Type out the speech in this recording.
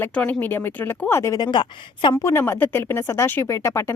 Electronic media మిత్రులకు, అదేవిధంగా సంపూర్ణ మద్దతు తెలిపిన సదాశివపేట పట్టణ.